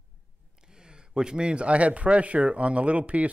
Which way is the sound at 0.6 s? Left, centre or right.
Centre.